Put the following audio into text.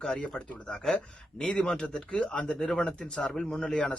அறியப்படுத்தியுள்ளதாக நீதிமன்றத்திற்கு அந்த நிறுவனத்தின் சார்பில் முன்னிலையான